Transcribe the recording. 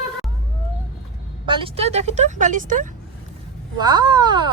বালিশটা দেখি তো, বালিশটা। ওয়াও।